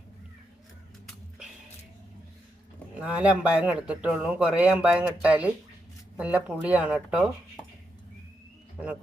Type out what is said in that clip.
4 അമ്പായങ്ങ എടുത്തിട്ടുള്ളൂ. കുറേ അമ്പായങ്ങ ഇട്ടാൽ നല്ല പുളിയാണ് കേട്ടോ. അങ്ങനെ.